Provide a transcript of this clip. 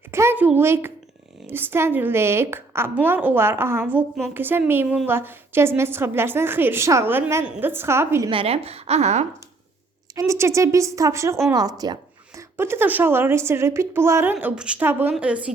Can you leg stand leg? Bunlar olar. Aha, walk monkey, sən meymunla gəzməyə çıxa bilərsən. Xeyr, uşaqlar, mən də çıxa bilmərəm. Aha. İndi keçək biz tapşırıq 16-ya. Burada da uşaqlar read repeat bunların bu kitabın.